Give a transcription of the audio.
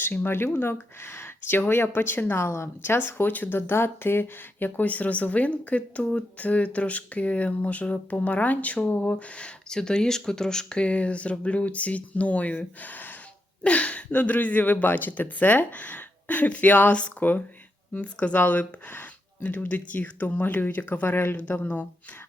Малюнок, з чого я починала. Час хочу додати якоїсь розовинки тут, трошки, може, помаранчевого. Цю доріжку трошки зроблю цвітною. Ну, друзі, ви бачите, це фіаско, сказали б люди ті, хто малюють акварелью давно.